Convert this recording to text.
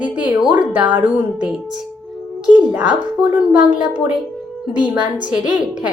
হিন্দিতে ওর দারুণ তেজ। কি লাভ বলুন বাংলা পড়ে, বিমান ছেড়ে।